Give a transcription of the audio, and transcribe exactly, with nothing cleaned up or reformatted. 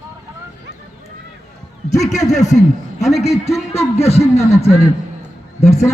জি কে জসিম, অনেকেই চুম্বক জসিম নামে চেনেন। ধরছেন।